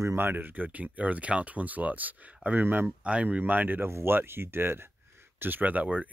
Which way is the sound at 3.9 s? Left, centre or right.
Right.